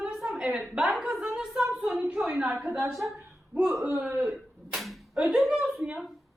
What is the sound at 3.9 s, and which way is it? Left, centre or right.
Speech, right.